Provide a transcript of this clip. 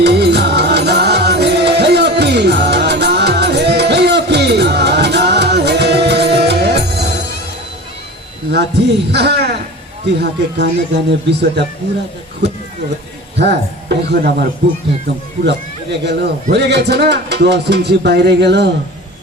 লাথি। হ্যাঁ। তুই হাকে গানে গানে বিষয়টা পুরা খুলে। হ্যাঁ। এখন আমার বুকটা একদম পুরা ভরে গেল। ভরে গেছে না? 10 ইঞ্চি বাইরে গেল।